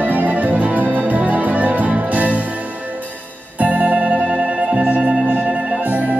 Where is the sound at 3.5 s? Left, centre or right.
Right.